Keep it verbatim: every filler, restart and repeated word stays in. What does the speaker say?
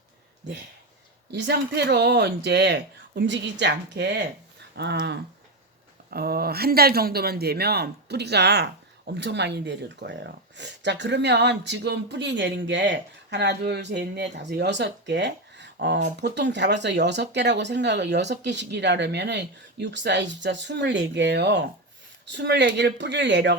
네. 이 상태로 이제 움직이지 않게 어, 어, 한 달 정도만 되면 뿌리가 엄청 많이 내릴 거예요. 자, 그러면 지금 뿌리 내린 게 하나, 둘, 셋, 넷, 다섯, 여섯 개. 어, 보통 잡아서 여섯 개라고 생각을, 여섯 개씩이라 그러면은 육, 사, 이십사, 스물네 개예요. 스물네 개를 뿌리를 내려.